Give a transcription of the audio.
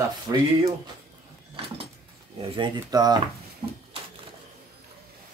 Tá frio. E a gente tá.